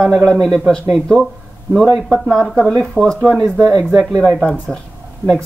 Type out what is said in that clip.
ಸ್ಥಾನಗಳ ಮೇಲೆ ಪ್ರಶ್ನೆ ಇತ್ತು. 124ರಲ್ಲಿ first one is the exactly right answer. Next.